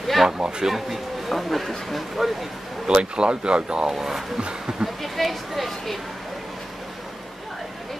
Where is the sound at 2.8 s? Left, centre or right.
Right.